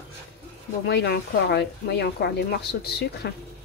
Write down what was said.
Bon, moi, il y a encore des morceaux de sucre.